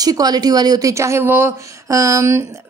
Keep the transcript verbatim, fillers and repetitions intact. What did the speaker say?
अच्छी क्वालिटी वाली होती है, चाहे वो।